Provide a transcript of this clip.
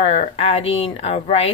Are adding rice.